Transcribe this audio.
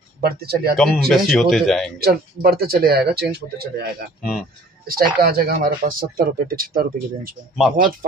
बढ़ते चले आते हैं, कम बेसी होते जाएंगे, बढ़ते चले आएगा, चेंज होते चले आएगा। इस टाइप का आ जाएगा हमारे पास 70 रुपये 75 रुपये की रेंज में। बहुत।